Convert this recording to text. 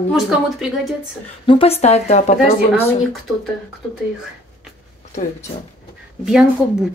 Может, кому-то пригодятся. Ну, поставь, да, попробуем. Подожди, а у них кто-то их... Кто их делал? Бьянко.